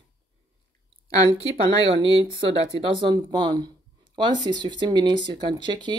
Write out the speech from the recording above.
And keep an eye on it so that it doesn't burn. Once it's 15 minutes, you can check it.